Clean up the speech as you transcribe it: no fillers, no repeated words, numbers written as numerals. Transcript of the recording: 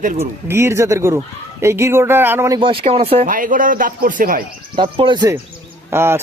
গরু। গির জাতের গরু। এই গির গরুটার আনুমানিক বয়স কেমন আছে? ভাই, এগোটারও দাঁত পড়ছে ভাই। দাঁত পড়েছে। আচ্ছা।